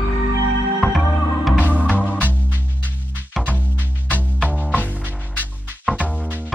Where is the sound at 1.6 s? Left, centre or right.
Right.